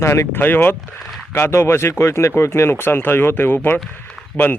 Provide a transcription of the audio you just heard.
હાનિ થઈ હોત, કાં તો પછી કોઈકને કોઈકને નુકસાન થયું હોત એવું પણ બનત.